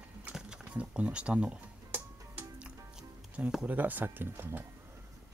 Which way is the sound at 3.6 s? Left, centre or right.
Right.